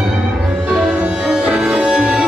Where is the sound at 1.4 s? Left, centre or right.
Centre.